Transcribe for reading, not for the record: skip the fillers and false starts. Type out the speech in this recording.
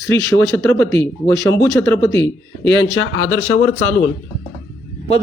श्री शिवछत्रपती व शंभू छत्रपती यांच्या आदर्शावर चालून.